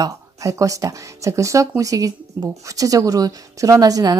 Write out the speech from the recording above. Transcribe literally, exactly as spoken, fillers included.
갈 것이다. 자, 그 수학 공식이 뭐 구체적으로 드러나진 않.